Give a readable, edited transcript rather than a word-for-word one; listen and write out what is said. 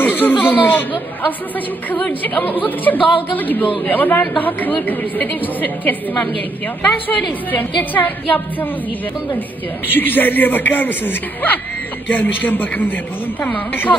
Uzun zaman oldu. Aslında saçım kıvırcık ama uzadıkça dalgalı gibi oluyor. Ama ben daha kıvır kıvır istediğim için sürekli kestirmem gerekiyor. Ben şöyle istiyorum. Geçen yaptığımız gibi. Bundan istiyorum. Şu güzelliğe bakar mısınız? Gelmişken bakımını da yapalım. Tamam.